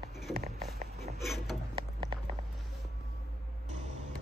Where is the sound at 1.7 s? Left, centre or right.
Centre.